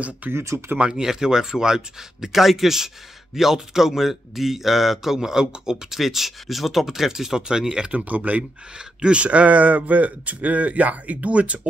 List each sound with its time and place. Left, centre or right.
0.3 s speech: right
0.7 s speech: centre
5.9 s speech: centre
7.9 s speech: right
8.7 s speech: right